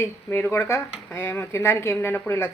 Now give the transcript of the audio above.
మీరు కూడా ఏమో తినడానికి ఏం లేనప్పుడు ఇలా.